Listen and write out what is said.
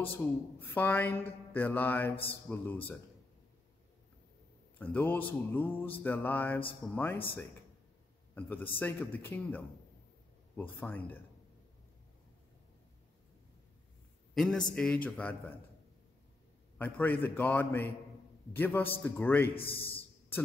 Those who find their lives will lose it. And those who lose their lives for my sake and for the sake of the kingdom will find it. In this age of Advent, I pray that God may give us the grace to